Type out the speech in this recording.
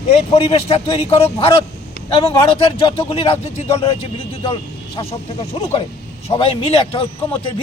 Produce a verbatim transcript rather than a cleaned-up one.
এই পরিবেশটা তৈরি করুক ভারত এবং ভারতের যতগুলি রাজনৈতিক দল রয়েছে, বিরোধী দল, শাসক থেকে শুরু করে সবাই মিলে একটা ঐক্যমতের।